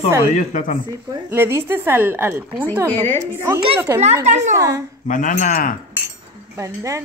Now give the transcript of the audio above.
Amarillo es plátano. Sí, pues. Le diste al punto. Sin querer, mira. Sí, lo que a mí me gusta. Banana. Banana.